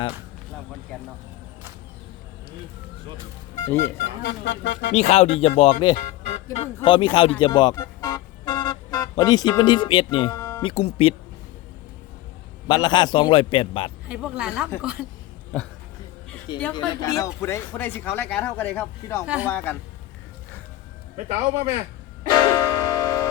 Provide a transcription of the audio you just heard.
บ ลำขอนแก่นเนาะ อันนี้มีข่าวดีจะบอกเด้ อย่าเพิ่ง พอมีข่าวดีจะบอก วันที่ 10วันที่ 11นี่ มีกลุ่มปิด บัตรราคา208 บาท ให้พวกหลานรับก่อน โอเค เดี๋ยวค่อย รายการเราผู้ใดสิเขารายการเฮาก็ได้ครับ พี่น้องบ่ว่ากัน ไปเต๋ามาแม่